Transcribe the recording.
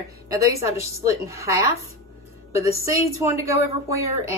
Now these I just slit in half, but the seeds wanted to go everywhere.